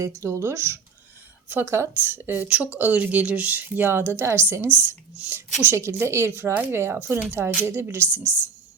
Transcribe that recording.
Olur. Fakat çok ağır gelir yağda derseniz bu şekilde airfry veya fırın tercih edebilirsiniz.